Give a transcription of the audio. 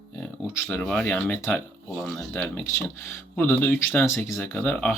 uçları var. Yani metal olanları delmek için. Burada da 3'ten 8'e kadar.